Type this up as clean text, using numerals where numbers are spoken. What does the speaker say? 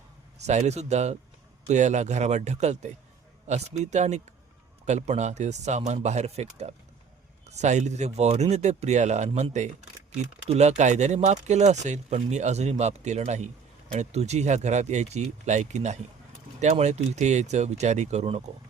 सायलीसुद्धा प्रियाला घराबाहेर ढकलते. अस्मिता आणि कल्पना तिचं सामान बाहेर फेकतात. सायली तिथे वॉर्निंग देते प्रियाला आणि म्हणते की तुला कायद्याने माफ केलं असेल, पण मी अजूनही माफ केलं नाही आणि तुझी ह्या घरात यायची लायकी नाही, त्यामुळे तू इथे यायचं विचारही करू नको.